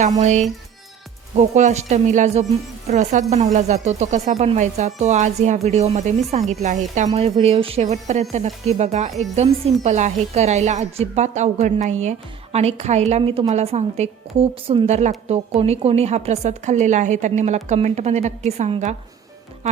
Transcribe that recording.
त्यामुळे गोकुळाष्टमीला जो प्रसाद बनवला जातो तो कसा बनवायचा तो आज ह्या व्हिडिओमध्ये मी सांगितला आहे. त्यामुळे व्हिडिओ शेवटपर्यंत नक्की बघा. एकदम सिंपल आहे, करायला अजिबात अवघड नाही आहे आणि खायला मी तुम्हाला सांगते खूप सुंदर लागतो. कोणी कोणी हा प्रसाद खाल्लेला आहे त्यांनी मला कमेंटमध्ये नक्की सांगा.